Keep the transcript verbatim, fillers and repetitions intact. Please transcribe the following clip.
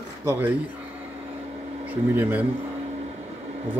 Pareil, j'ai mis les mêmes. On va